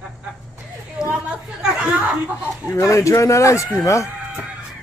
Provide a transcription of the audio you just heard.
You almost to the car. You really enjoying that ice cream, huh?